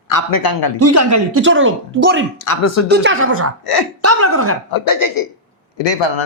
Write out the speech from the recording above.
আপনি কাঙ্গালি। তুই কাঙ্গালি, তুই ছোট লোক, তুই গরিব। আপনার 14 তুই চাষা পোষা কামলা কথা। এটাই পারে না।